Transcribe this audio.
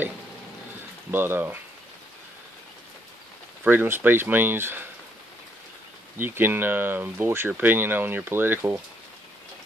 But freedom of speech means you can voice your opinion on your political